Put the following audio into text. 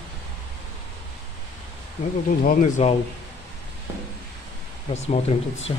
Ну, это тут главный зал. Рассмотрим тут все.